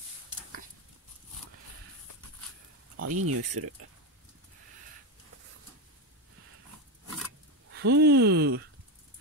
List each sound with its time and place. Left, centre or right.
3.0 s speech: right
7.7 s speech: right